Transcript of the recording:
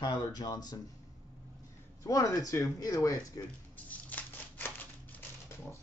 Tyler Johnson. It's one of the two. Either way, it's good.